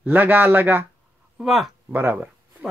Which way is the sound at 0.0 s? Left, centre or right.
Right.